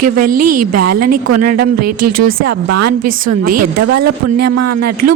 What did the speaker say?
వెళ్ళి ఈ బ్యాళ్ళని కొనడం రేట్లు చూసి అబ్బా అనిపిస్తుంది. పెద్దవాళ్ళ పుణ్యమా అన్నట్లు.